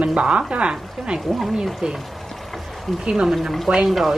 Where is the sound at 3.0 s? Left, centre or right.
Centre.